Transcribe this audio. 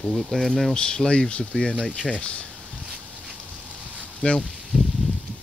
That they are now slaves of the NHS. Now,